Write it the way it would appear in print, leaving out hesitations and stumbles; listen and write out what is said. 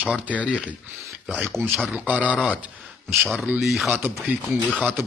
شهر تاريخي، راح يكون شهر القرارات، شهر اللي يخاطب يكون يخاطب.